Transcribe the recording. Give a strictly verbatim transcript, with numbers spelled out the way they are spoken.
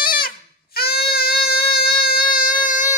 (no speech)